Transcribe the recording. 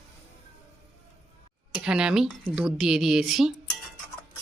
এখানে আমি দুধ দিয়ে দিয়েছি।